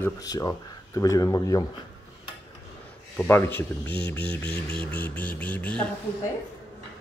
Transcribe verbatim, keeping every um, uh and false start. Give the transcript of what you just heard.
Zobaczcie, o, tu będziemy mogli ją pobawić się tym bzz, bzz, bzz, bzz, bzz, bzz, bzz, bzz. Tam pulta jest?